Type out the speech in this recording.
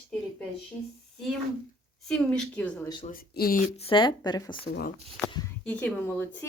4, 5, 6, 7. 7 мішків залишилось. І це перефасували. Які ми молодці.